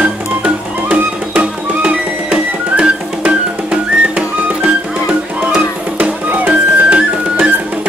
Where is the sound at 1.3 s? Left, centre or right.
Right.